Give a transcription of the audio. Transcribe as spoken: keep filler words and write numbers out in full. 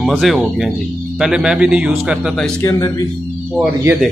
मज़े हो गए हैं जी। पहले मैं भी नहीं यूज़ करता था इसके अंदर भी। और ये देख।